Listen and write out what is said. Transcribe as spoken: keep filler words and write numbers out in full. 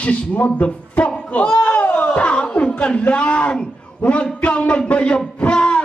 Motherfucker! Tao ka lang! Huwag kang magmayabang!